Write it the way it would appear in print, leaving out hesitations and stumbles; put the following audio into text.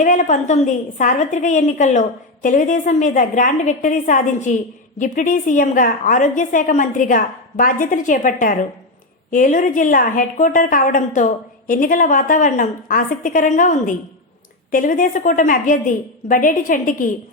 2019 సార్వత్రిక ఎన్నికల్లో తెలుగుదేశం మీద గ్రాండ్ విక్టరీ సాధించి డిప్యూటీ సీఎంగా, ఆరోగ్య శాఖ మంత్రిగా బాధ్యతలు చేపట్టారు. ఏలూరు జిల్లా హెడ్ క్వార్టర్ కావడంతో ఎన్నికల వాతావరణం ఆసక్తికరంగా ఉంది. తెలుగుదేశం కూటమి అభ్యర్థి బడేటి చంటికి